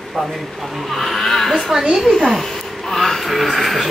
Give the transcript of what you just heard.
पानी पानी। बस पानी ही पीता है।